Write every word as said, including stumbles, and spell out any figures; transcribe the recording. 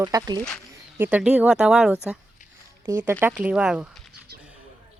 टाकली. इथं ढीग होता वाळूचा, ती इथं टाकली वाळू.